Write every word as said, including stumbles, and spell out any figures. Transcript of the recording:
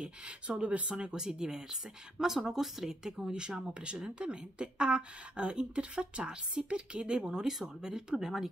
Sono due persone così diverse, ma sono costrette, come dicevamo precedentemente, a eh, interfacciarsi perché devono risolvere il problema di